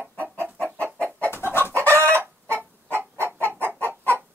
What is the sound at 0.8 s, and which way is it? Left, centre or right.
Chicken, right.